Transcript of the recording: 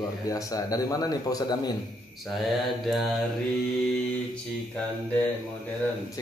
Luar biasa. Dari mana nih Pak Ustadz Amin? Saya dari Cikande Modern.